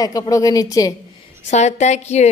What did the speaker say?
कपड़ों के नीचे सारे तय किए।